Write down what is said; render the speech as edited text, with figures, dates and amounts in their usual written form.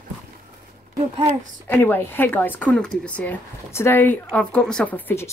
Your parents. Anyway, hey guys, Cool Doodles here. Today I've got myself a fidget.